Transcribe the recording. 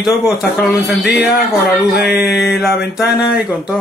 Pues estás con la luz encendida, con la luz de la ventana y con todo.